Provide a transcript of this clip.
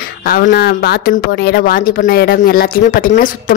அவனை பாத்ரூம் போன இடம், வாந்தி பண்ண இடம் எல்லாத்தையுமே பார்த்தீங்கன்னா சுத்தமாக.